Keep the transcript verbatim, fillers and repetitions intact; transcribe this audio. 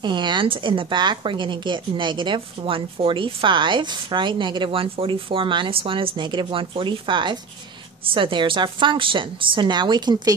And in the back, we're gonna get negative one forty-five, right? Negative one forty-four minus one is negative one forty-five. So there's our function. So now we can figure